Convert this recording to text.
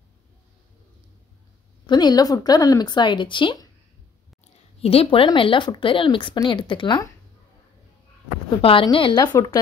இப்போ வந்து yellow food colour நல்லா மிக்ஸ் ஆகிடுச்சு. இதே போல் நம்ம எல்லா ஃபுட் கலரையும் நல்லா மிக்ஸ் பண்ணி எடுத்துக்கலாம். இப்போ பாருங்கள், எல்லா ஃபுட்